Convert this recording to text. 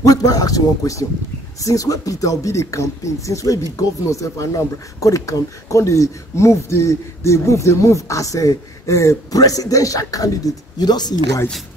Wait, make I ask you one question. Since when Peter Obi dey campaign, since when he be governor sef for Anambra, come dey move, dey move, dey move as a presidential candidate, you don see him wife?